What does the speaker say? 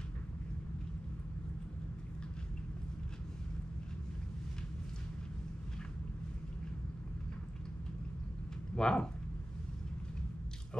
Wow. I